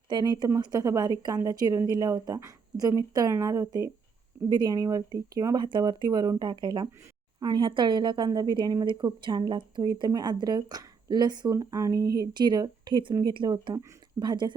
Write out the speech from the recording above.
त्याने इथं मस्त असा बारीक कांदा चिरून दिला होता, जो मी तळणार होते बिर्याणीवरती किंवा भातावरती वरून टाकायला. आणि हा तळलेला कांदा बिर्याणीमध्ये खूप छान लागतो. इथं मी अद्रक, लसूण आणि हे जिरं ठेचून घेतलं होतं. भाज्या.